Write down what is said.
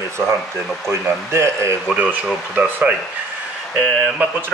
判定の鯉なんで、ご了承ください。こちら。